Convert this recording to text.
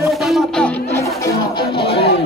Vai matar.